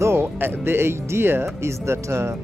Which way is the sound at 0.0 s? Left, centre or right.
Right.